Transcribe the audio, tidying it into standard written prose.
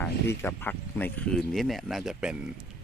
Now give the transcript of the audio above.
างที่จะพักในคืนนี้เนี่ยน่าจะเป็น